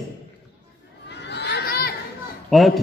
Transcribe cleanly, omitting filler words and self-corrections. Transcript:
Okay.